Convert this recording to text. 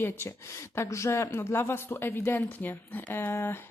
Także no, dla Was tu ewidentnie.